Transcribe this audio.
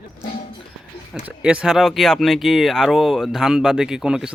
আচ্ছা, এছাড়াও কি আপনি কি আরও ধান বাদে কি কোনো কিছু?